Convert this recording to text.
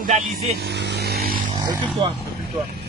Vandalisé. Recule-toi, recule-toi.